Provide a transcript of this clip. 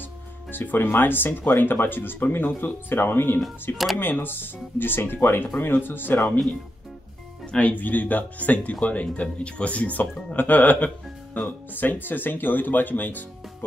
Se forem mais de 140 batidas por minuto, será uma menina. Se forem menos de 140 por minuto, será um menino. Aí vira e dá 140, né? Tipo assim, só pra 168 batimentos.